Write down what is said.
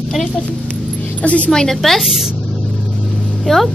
Das ist meine Bus. Ja.